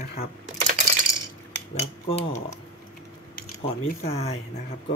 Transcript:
นะครับ แล้วก็ port missile นะครับก็